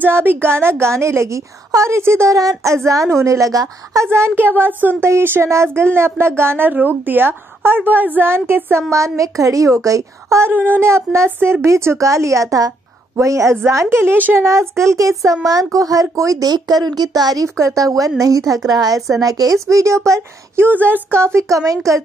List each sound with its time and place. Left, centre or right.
0.0 s speech: right
2.3 s a woman's voice: right
4.1 s speech: right
8.9 s a woman's voice: right
10.4 s speech: right
11.2 s a woman's voice: right
11.6 s a woman's voice: right
13.1 s a woman's voice: right
13.8 s a woman's voice: right
17.6 s a woman's voice: right
20.7 s a woman's voice: right
21.2 s a woman's voice: right